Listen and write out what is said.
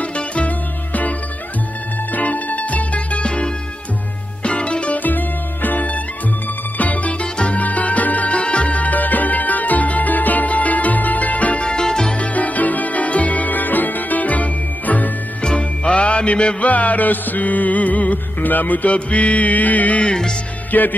Αν είμαι βάρος σου να μου το πεις και.